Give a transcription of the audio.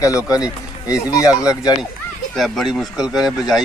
लोकां दी, इस बी अग्ग लग जानी ते बड़ी मुश्कल कन्नै बुझाई।